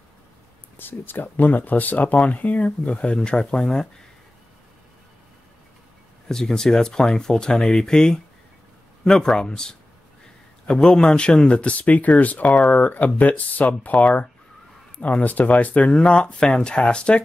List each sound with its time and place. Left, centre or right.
0.7 s speech: left; by 3.9 s centre
6.2 s speech: centre